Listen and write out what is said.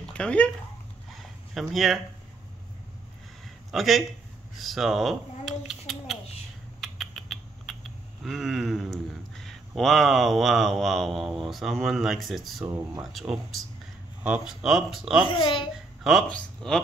Come here. Come here. Okay. So. Mommy, finish. Wow, wow, wow, wow, wow. Someone likes it so much. Oops. Oops, oops, oops. Oops, oops.